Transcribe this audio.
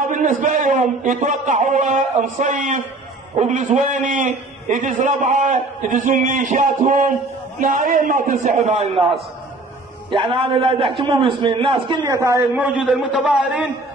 بالنسبة لهم يتوقع هو مصيف وبالزويني يدز ربعه يدزون ميليشياتهم، نهائيا ما تنسحب هاي الناس. يعني أنا لا احكي مو باسمي، الناس كلها هاي الموجودة المتظاهرين.